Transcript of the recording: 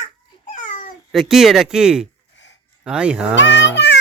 এটা কি, এটা কি? আই হ্যাঁ।